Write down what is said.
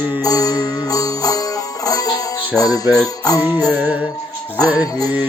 Şerbet diye zehir.